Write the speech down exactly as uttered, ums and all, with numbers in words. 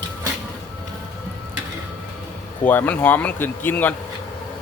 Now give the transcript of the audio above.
ขั่วมันหอมมันขึ้นกินก่อน